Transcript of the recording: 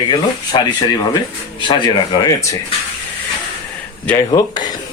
গেল, সারি সারি ভাবে সাজিয়ে রাখা হয়েছে। যাই হোক।